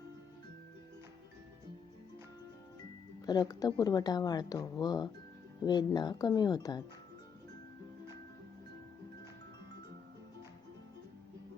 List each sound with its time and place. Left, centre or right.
3.2 s speech: centre